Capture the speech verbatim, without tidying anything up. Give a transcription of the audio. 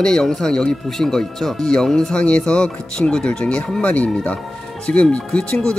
전에 영상 여기 보신 거 있죠? 이 영상에서 그 친구들 중에 한 마리입니다. 지금 그 친구들.